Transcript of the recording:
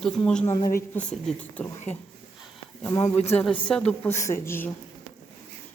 Тут можна навіть посидіти трохи. Я, мабуть, зараз сяду, посиджу.